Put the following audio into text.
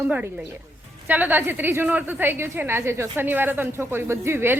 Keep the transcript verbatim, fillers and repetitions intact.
સંભાળી લઈએ. ચાલો, તો આજે ત્રીજું નોરતું થઈ ગયું છે ને આજે જો શનિવાર હતો ને છોકરી બધી વહેલી.